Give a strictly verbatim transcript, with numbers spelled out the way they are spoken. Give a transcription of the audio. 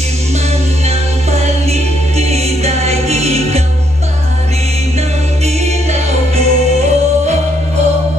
Man ang paligid ay ikaw pa rin ang ilaw ko.